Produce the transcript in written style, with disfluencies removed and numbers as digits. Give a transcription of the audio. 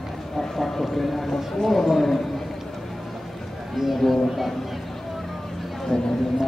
22 M3 viime vuodelta.